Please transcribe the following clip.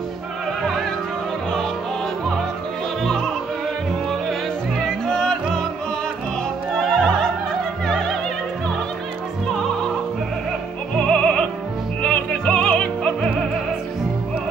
La raison.